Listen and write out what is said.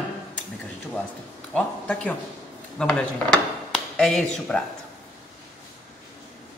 Bem que a gente gosta. Ó, tá aqui, ó. Dá uma olhadinha. É este o prato.